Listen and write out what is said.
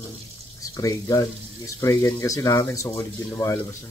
spray gun. Yung spray gun kasi namin, solid yung lumalabas.